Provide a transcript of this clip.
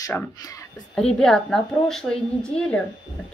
Ребят, на прошлой неделе,